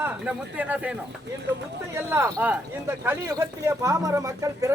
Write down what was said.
இந்த முத்து என்ன செய்யணும்? இந்த முத்து எல்லாம் இந்த கலியுகத்திலே பாமர மக்கள்.